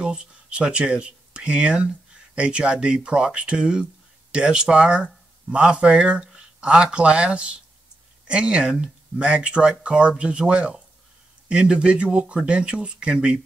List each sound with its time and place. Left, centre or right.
0.0 s speech: centre